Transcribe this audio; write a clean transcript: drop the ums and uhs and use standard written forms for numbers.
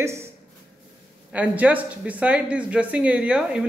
And just beside this dressing area, you will